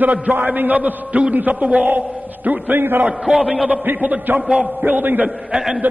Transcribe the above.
That are driving other students up the wall, things that are causing other people to jump off buildings and